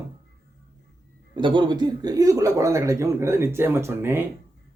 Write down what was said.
இந்த குரு புத்தி இருக்குது, இதுக்குள்ளே குழந்தை கிடைக்கும்ங்கிறது நிச்சயமாக சொன்னேன்.